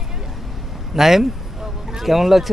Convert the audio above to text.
নাইম, কেমন লাগছে?